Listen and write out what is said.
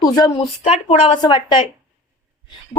तुझं मुस्काट फोडावंसं वाटतंय.